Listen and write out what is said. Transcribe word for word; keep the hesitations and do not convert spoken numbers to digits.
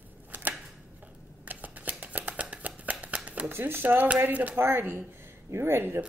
But you sure ready to party. You ready to